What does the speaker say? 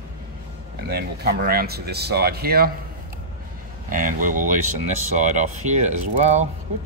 And then we'll come around to this side here, and we will loosen this side off here as well.